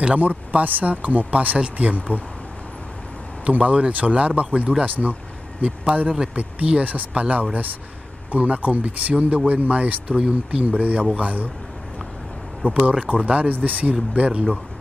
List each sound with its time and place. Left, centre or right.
0.2 s speech: right
3.4 s speech: right
4.8 s speech: right
5.6 s speech: right
12.9 s speech: right
14.1 s speech: right